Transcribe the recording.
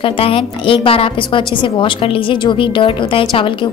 करता है। एक बार आप इसको अच्छे से वॉश कर लीजिए, जो भी डर्ट होता है चावल के।